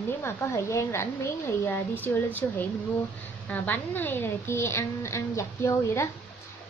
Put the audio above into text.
Nếu mà có thời gian rảnh miếng thì đi lên siêu thị mình mua bánh hay là kia ăn vặt vô vậy đó.